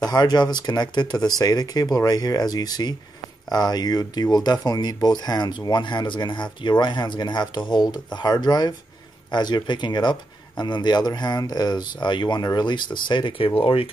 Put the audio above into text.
The hard drive is connected to the SATA cable right here, as you see. You will definitely need both hands. One hand is going to have to, your right hand is going to have to hold the hard drive as you're picking it up, and then the other hand is you want to release the SATA cable, or you